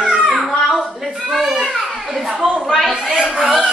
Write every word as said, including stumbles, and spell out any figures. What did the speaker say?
And now let's go. Let's go right angle.